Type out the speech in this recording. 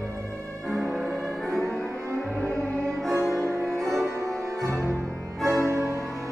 (no speech)